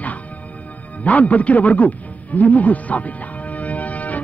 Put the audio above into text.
ನಾನ್ ಬದುಕಿರೋವರೆಗೂ ನಿಮಗೂ ಸಾವಿಲ್ಲ.